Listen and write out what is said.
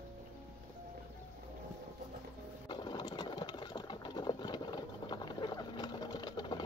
(no speech)